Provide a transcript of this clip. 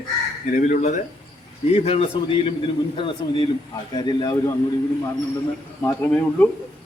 നിലവിലുള്ളത്. ഈ ഭരണസമിതിയിലും ഇതിന് മുൻ ഭരണസമിതിയിലും ആൾക്കാരെല്ലാവരും അങ്ങോട്ടും ഇങ്ങോട്ടും മാറുന്നുണ്ടെന്ന് മാത്രമേ ഉള്ളൂ.